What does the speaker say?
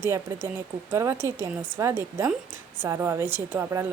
આપણે તેને કૂક કરવાથી તેનો સ્વાદ એકદમ સારો આવે છે. તો આપણા